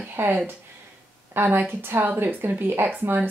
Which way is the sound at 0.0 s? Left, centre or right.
Right.